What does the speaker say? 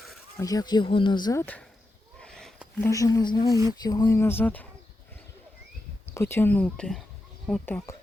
А як його назад? Даже не знаю, як його і назад потягнути. Отак.